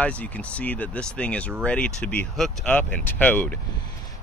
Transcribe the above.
You can see that this thing is ready to be hooked up and towed.